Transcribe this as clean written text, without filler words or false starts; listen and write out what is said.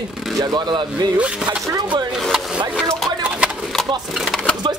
E agora lá vem o Hyperion Burn. Hyperion Burn. Nossa, os dois.